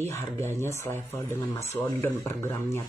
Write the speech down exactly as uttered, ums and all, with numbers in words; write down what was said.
Harganya selevel dengan Mas London per gramnya.